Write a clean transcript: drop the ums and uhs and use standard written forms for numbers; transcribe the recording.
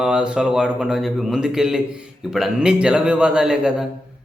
అవసరాలు వాడుకుంటామని చెప్పి ముందుకెళ్ళి ఇప్పుడు అన్నీ జల వివాదాలే కదా.